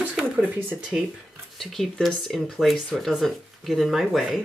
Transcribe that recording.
I'm just going to put a piece of tape to keep this in place so it doesn't get in my way.